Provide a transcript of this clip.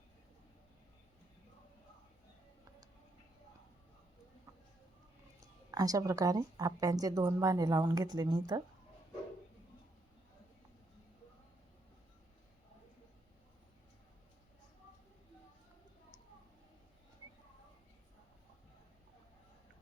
अशा प्रकारे आप्यांचे दोन बांधे लावून घेतले मी इथं.